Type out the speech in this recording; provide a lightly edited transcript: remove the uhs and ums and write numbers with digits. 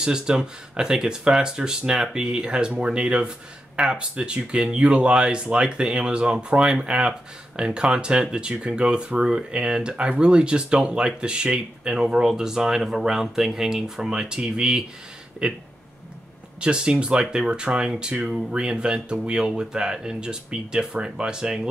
System. I think it's faster, snappy, has more native apps that you can utilize, like the Amazon Prime app and content that you can go through. And I really just don't like the shape and overall design of a round thing hanging from my TV. It just seems like they were trying to reinvent the wheel with that and just be different by saying,